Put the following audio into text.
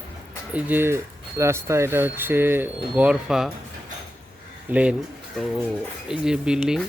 এই যে রাস্তা, এটা হচ্ছে গরফা লেন। তো এই যে বিল্ডিং।